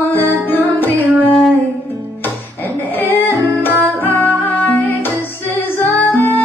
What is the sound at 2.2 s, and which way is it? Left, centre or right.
Music, left.